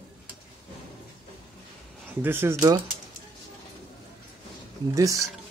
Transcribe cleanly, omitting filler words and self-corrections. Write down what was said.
This is this.